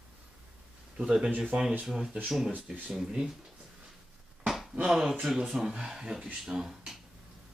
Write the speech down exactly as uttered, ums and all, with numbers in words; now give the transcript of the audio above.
Tutaj będzie fajnie słychać te szumy z tych singli. No ale od czego są jakieś tam.